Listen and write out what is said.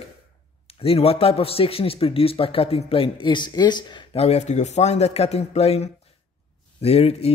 Then what type of section is produced by cutting plane SS? Now we have to go find that cutting plane. There it